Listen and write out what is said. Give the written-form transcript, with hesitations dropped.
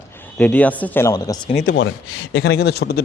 Ready আছে, চাইলে আমাদের কাছ থেকে নিতে পারেন। এখানে কিন্তু ছোটো।